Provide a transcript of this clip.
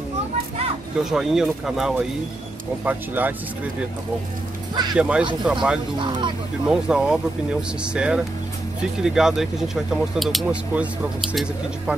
Teu joinha no canal aí, compartilhar e se inscrever, tá bom? Aqui é mais um trabalho do Irmãos na Obra, Opinião Sincera. Fique ligado aí que a gente vai estar mostrando algumas coisas para vocês aqui de Ipanema.